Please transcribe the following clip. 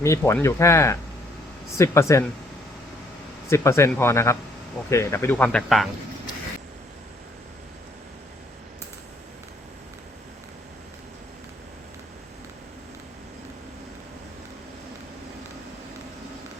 มีผลอยู่แค่ 10% 10%พอนะครับ โอเค เดี๋ยวไปดูความแตกต่าง